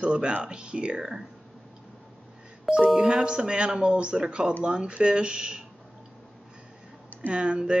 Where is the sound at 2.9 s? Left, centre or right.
Centre.